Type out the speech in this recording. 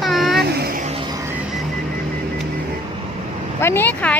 ตาล วันนี้ขาย